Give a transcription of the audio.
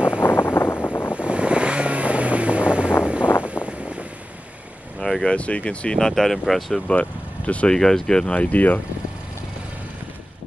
Alright guys, so you can see, not that impressive, but just so you guys get an idea.